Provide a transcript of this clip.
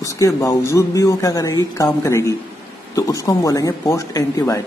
उसके बावजूद भी वो क्या करेगी, काम करेगी, तो उसको हम बोलेंगे पोस्ट एंटीबायोटिक।